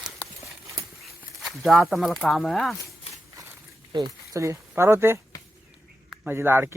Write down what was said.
जा आता, मला काम आहे. हा, ए चल ये. पार्वते, माझी लाडकी.